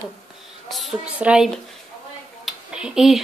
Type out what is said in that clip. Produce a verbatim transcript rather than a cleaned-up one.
Subscribe. I.